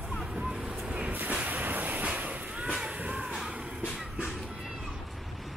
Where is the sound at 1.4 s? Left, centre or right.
Right.